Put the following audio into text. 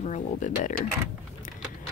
A little bit better.